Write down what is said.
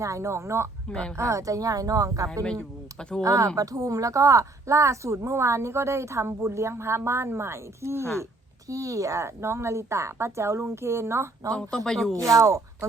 ย้ายน้องเนาะ แม่นค่ะ เออจะย้ายน้องกับเป็น ย้ายมาอยู่ปทุม ปทุมแล้วก็ล่าสุดเมื่อวานนี้ก็ได้ทำบุญเลี้ยงพระบ้านใหม่ที่ ค่ะ ที่น้องนาริตะป้าแจ๋วลุงเคนเนาะน้อง ต้องไปอยู่ โตเกียวโต